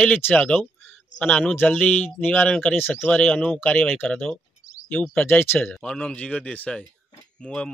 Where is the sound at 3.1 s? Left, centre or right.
Left.